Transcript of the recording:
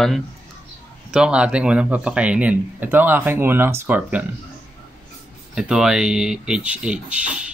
Ito ang ating unang papakainin. Ito ang aking unang scorpion. Ito ay HH.